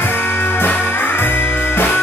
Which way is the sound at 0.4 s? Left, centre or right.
Left.